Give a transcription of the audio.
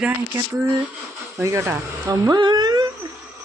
നോക്കിക്കോട്ടാ അമ്മ.